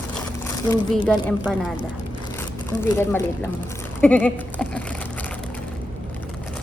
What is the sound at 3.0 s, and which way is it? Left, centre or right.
A woman's voice, centre.